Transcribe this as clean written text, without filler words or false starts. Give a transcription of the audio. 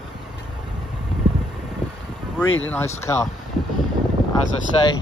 Really nice car. As I say,